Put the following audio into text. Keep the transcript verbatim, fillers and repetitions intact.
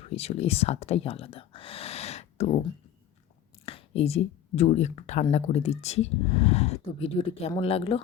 হয়েছিল, এর স্বাদটাই আলাদা। তো এই যে জোর একটু ঠান্ডা করে দিচ্ছি। তো ভিডিওটি কেমন লাগলো?